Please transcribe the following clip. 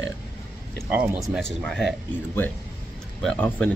It almost matches my hat either way. But I'm finna